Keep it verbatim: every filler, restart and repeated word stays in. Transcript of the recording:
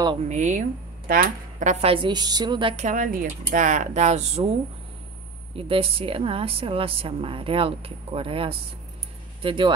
Ao meio, tá? Pra fazer o estilo daquela ali, da, da azul e desse, não, sei lá se é amarelo, que cor é essa? Entendeu?